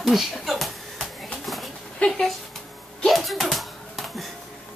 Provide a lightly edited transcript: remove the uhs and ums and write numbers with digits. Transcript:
Go. Ready? Ready? Get.